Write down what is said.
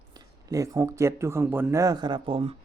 เลข 67 อยู่ข้างบนเด้อครับผม